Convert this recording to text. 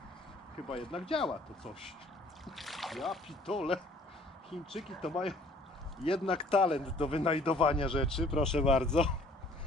Chyba jednak działa to coś. Ja pitole. Chińczyki to mają jednak talent do wynajdowania rzeczy, proszę bardzo.